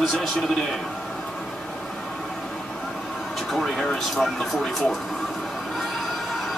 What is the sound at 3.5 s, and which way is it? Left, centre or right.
Speech, centre.